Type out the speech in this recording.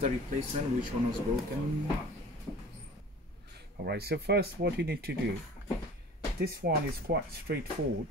The replacement, which one was broken. Alright, so first what you need to do, this one is quite straightforward.